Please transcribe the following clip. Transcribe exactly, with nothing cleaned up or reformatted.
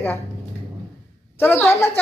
चलो दोनों।